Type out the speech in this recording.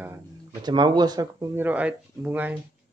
Macam mawas aku ngirup ai bungai.